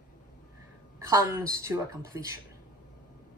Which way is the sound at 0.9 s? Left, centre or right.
Centre.